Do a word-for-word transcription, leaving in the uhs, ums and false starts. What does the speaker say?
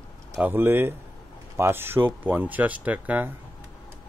তাহলে পাঁচশো পঞ্চাশ টাকা।